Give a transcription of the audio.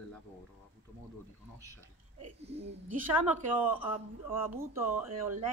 Del lavoro, ha avuto modo di conoscerlo? Diciamo che ho avuto e ho letto.